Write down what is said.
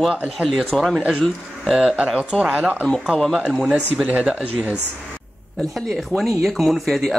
الحل يا ترى من أجل العثور على المقاومة المناسبة لهذا الجهاز؟ الحل يا إخواني يكمن في هذه.